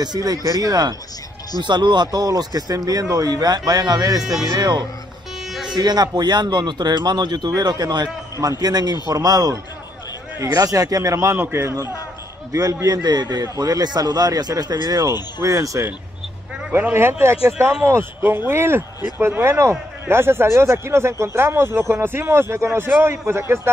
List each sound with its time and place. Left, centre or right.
0.0 s speech: right
1.6 s speech: right
4.6 s speech: right
5.5 s music: centre
5.8 s speech: right
8.4 s speech: right
12.8 s speech: right
15.4 s speech: right
16.7 s speech: right